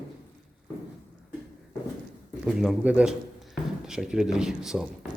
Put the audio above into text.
Bu gündən bu qədər. Təşəkkür edirik. Sağ olun.